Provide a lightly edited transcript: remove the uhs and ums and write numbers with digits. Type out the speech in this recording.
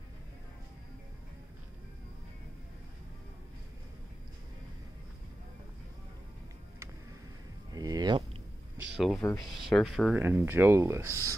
Yep, Silver Surfer and Jolus.